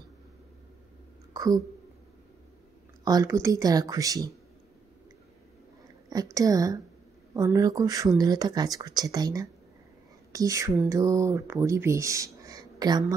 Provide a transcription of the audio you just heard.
খুব অল্পতেই তারা খুশি। একটা অন্যরকম সুন্দরতা কাজ করছে, তাই না? কি সুন্দর পরিবেশ গ্রাম।